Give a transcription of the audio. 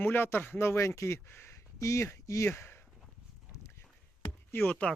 Акумулятор новенький. І отак.